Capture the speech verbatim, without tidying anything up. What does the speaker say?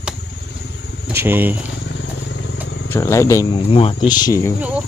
Chế trở lại đây mùa mùa tí xíu.